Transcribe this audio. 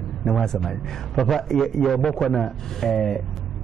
Ne ho asɛm ayɛ. Papa, yɛbɔkɔ na.